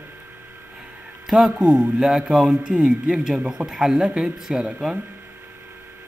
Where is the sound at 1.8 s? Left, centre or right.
Centre.